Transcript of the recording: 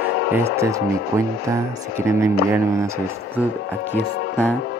Esta es mi cuenta. Si quieren enviarme una solicitud, aquí está.